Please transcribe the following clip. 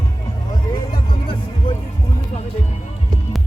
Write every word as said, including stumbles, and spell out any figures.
(no speech)